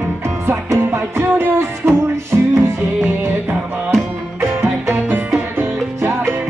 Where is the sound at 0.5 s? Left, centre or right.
Right.